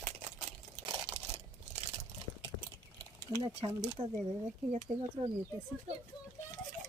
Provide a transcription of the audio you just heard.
Una chambrita de bebé que ya tengo otro nietecito.